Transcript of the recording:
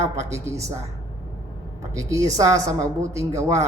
Pakikiisa. Pakikiisa sa mabuting gawa.